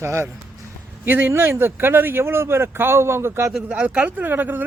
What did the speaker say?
Sir. இது இன்னும் இந்த கிணறு எவ்வளோ பேரை காவு வாங்க காத்துக்குது. அது கழுத்தில் கிடக்கிறதுல.